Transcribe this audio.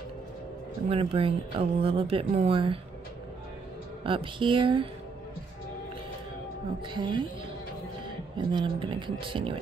I'm going to bring a little bit more up here. Okay. And then I'm going to continue it.